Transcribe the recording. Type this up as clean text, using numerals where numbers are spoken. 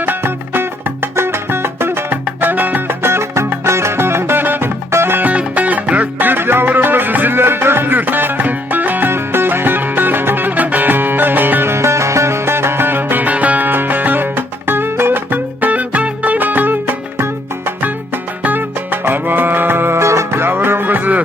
Döktür yavrum kızı, zilleri döktür. Aman yavrum kızı.